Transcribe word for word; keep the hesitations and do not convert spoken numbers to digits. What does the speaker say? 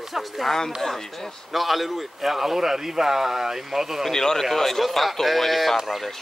Anzi. No, alleluia. E allora arriva in modo da Quindi Lore, tu hai già fatto o vuoi rifarla adesso?